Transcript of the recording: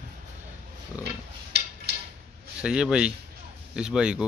तो सही है भाई, इस भाई को।